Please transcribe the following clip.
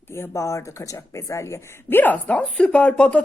Diye bağırdı kaçak bezelye. Birazdan süper patates.